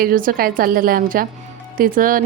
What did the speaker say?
तेजूचं काय चाललेलं आहे आमच्या, तिचं.